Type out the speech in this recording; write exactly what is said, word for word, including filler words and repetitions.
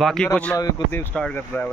बाकी कुछ गुरदीप स्टार्ट कर रहा है।